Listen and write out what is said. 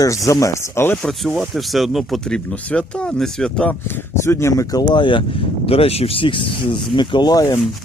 Аж замерз, але працювати все одно потрібно. Свята, не свята. Сьогодні Миколая. До речі, всіх з Миколаєм.